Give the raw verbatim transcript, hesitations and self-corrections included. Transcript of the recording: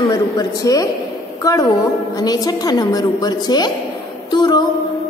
Number ઉપર છે કડવો અને છઠ્ઠા નંબર ઉપર છે તુરો.